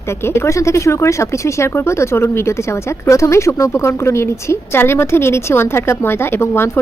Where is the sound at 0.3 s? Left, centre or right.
Left.